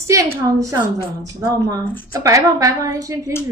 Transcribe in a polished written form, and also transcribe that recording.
健康的象征，知道吗？要白胖白胖人心贫血。